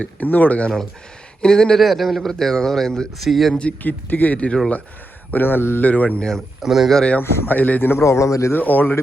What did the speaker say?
ഇന്ന് കൊടുക്കാനുള്ളത്. ഇനി ഇതിന്റെ ഒരു ഏറ്റവും വലിയ പ്രത്യേകത എന്ന് പറയുന്നത് CNG kit കയറ്റിയിട്ടുള്ള ഒരു നല്ലൊരു വണ്ടിയാണ്. അപ്പോൾ നിങ്ങൾക്കറിയാം മൈലേജിന് പ്രോബ്ലം അല്ല, ഇത് ഓൾറെഡി.